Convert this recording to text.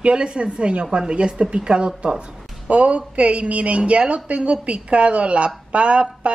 Yo les enseño cuando ya esté picado todo. Ok, miren, ya lo tengo picado, la papa,